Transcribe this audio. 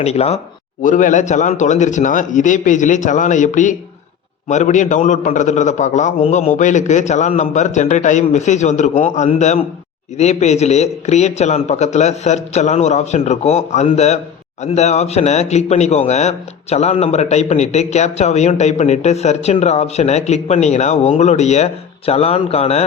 பண்ணிக்கலாம். ஒருவேளை சலான் தொலைஞ்சிருச்சுன்னா இதே பேஜ்லேயே சலானை எப்படி மறுபடியும் டவுன்லோட் பண்ணுறதுன்றதை பார்க்கலாம். உங்கள் மொபைலுக்கு சலான் நம்பர் ஜென்ரேட் ஆகி மெசேஜ் வந்திருக்கும். அந்த இதே பேஜிலே கிரியேட் சலான் பக்கத்தில் சர்ச் சலான் ஒரு ஆப்ஷன் இருக்கும். அந்த ஆப்ஷனை கிளிக் பண்ணிக்கோங்க. சலான் நம்பரை டைப் பண்ணிவிட்டு கேப்சாவையும் டைப் பண்ணிவிட்டு சர்ச்சுன்ற ஆப்ஷனை கிளிக் பண்ணிங்கன்னா உங்களுடைய சலான்கான